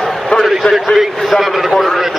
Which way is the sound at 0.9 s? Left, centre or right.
Centre.